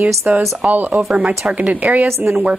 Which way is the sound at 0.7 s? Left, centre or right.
Right.